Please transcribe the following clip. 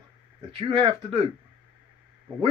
that you have to do. But we